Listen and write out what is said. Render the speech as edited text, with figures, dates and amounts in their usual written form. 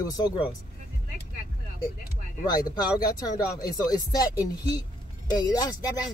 It was so gross. Because the electric got cut off, so that's why I got Right, the power got turned off, and so it sat in heat. And that's.